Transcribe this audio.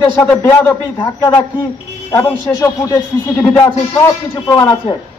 সাথে বেয়াদবি, ধাক্কাধাক্কি এবং সেসব ফুটেজ সিসিটিভিতে আছে, সব কিছু প্রমাণ আছে।